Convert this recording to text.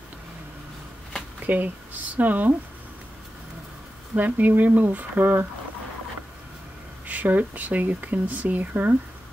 Okay, so let me remove her shirt so you can see her.